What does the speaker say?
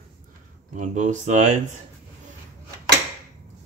On both sides.